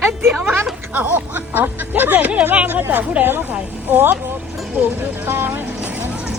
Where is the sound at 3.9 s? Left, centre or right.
Right.